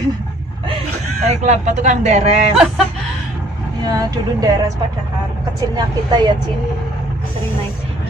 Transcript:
Naik kelapa tukang deres. Ya dulu deres padahal kecilnya kita ya, Cin, sering naik.